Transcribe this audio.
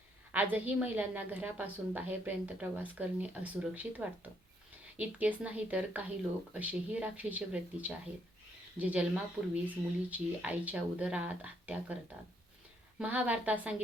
आजही महिलांना घरापासून बाहेरपर्यंत प्रवास करणे असुरक्षित वाटतं. इतकेच नाही तर काही लोक असेही राक्षसी वृत्तीचे आहेत, जे जन्मापूर्वीच मुलीची आईच्या उदरात हत्या करतात. महाभारतात सांगितले.